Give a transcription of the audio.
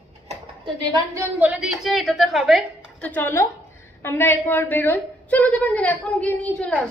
তো দেবাঞ্জন বলে দিয়েছে এটাতে হবে। তো চলো আমরা এরপর বেরোই। চলো দেবাঞ্জন, এখন গিয়ে নিয়ে চলে আসবো।